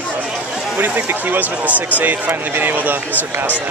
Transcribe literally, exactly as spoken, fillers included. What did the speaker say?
What do you think the key was with the six eight, finally being able to surpass that?